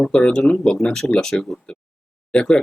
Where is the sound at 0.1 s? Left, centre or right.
Centre.